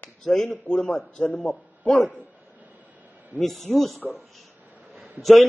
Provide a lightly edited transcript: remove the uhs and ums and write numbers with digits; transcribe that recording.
જૈન કુળમાં જન્મ પણ મિસયુઝ કરો છો. જૈન.